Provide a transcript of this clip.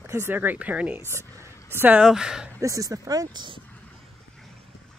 Because they're Great Pyrenees. So this is the front.